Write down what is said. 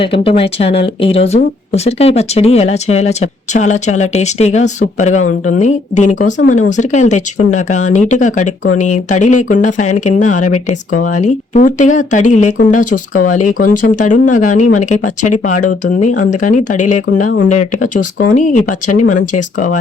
Welcome to my channel. ఈరోజు ఉసిరికాయ పచ్చడి ఎలా చేయాలో చాలా చాలా టేస్టీగా సూపర్గా ఉంటుంది. దీనికోసం మనం ఉసిరికాయలు తెచ్చుకున్నాక నీట్గా కడుక్కొని తడి లేకుండా ఫ్యాన్ కింద ఆరబెట్టేసుకోవాలి. పూర్తిగా తడి లేకుండా చూసుకోవాలి. కొంచెం తడున్నా కానీ మనకి పచ్చడి పాడవుతుంది. అందుకని తడి లేకుండా ఉండేటట్టుగా చూసుకొని ఈ పచ్చడిని మనం చేసుకోవాలి.